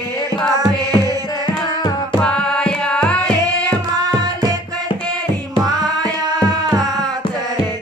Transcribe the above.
का भेद ना पाया, ए मालिक तेरी माया।